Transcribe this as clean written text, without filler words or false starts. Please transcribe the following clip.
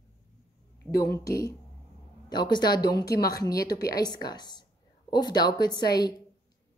Donkie. Dalk is daar 'n donkie magneet op die yskas. Of dalk het sy